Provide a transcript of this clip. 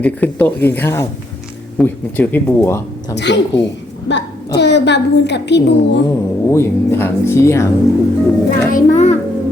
จะขึ้นโต๊ะกินข้าว อุ้ยมันเจอพี่บัวทำเสียงคู เจอบาบูนกับพี่บู โอ้ยหางชี้หางคู ร้ายมาก